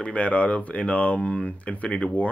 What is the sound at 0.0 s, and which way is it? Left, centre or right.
Speech, left.